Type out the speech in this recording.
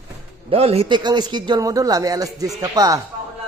Dol, hitik ang schedule mo, Dol, ha? May alas 10 ka pa.